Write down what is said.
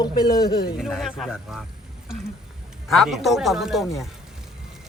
ลงไปเลย เป็นไงสุดยอดว่า ถามตรงๆตอบตรงๆเนี่ย